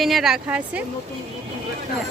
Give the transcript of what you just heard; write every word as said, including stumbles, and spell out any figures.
রাখা আছে।